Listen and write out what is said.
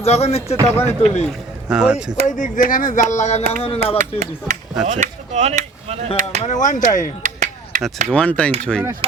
যখন ইচ্ছে তখনই তুলি। আচ্ছা। ওই দিক যেখানে জাল লাগানো এখন আবার তুই দিচ্ছি। আচ্ছা। হ্যাঁ, মানে ওয়ান টাইম। আচ্ছা, ওয়ান টাইম ছই।